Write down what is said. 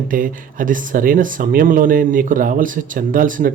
అంటే అది సరైన సమయంలోనే నీకు రావాల్సి చెందాల్సిన.